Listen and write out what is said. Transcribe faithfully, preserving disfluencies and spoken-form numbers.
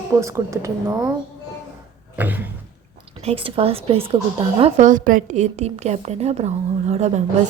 Bose கொடுத்துட்ருந்தோம். Next first ப்ரைஸ்க்கு கொடுத்தாங்க. First prize team captain, அப்புறம் அவங்களோட மெம்பர்ஸ்.